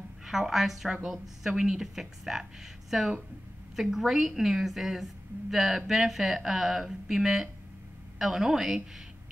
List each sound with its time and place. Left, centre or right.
0.2 s a woman's voice: centre
0.8 s a woman's voice: centre
1.1 s a woman's voice: centre
1.5 s a woman's voice: centre